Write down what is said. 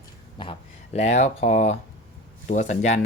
นะครับ แล้วพอ ตัวสัญญาณ